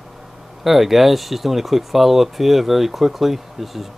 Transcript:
Alright guys, just doing a quick follow-up here very quickly. This is